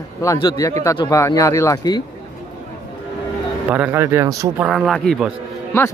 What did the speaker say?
Lanjut ya, kita coba nyari lagi. Barangkali ada yang superan lagi, bos. Mas,